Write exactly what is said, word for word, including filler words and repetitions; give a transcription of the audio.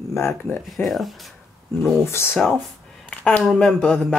Magnet here, north, south. And remember, the